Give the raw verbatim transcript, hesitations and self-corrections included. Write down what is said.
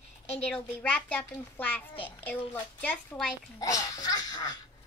And it'll be wrapped up in plastic. It will look just like this.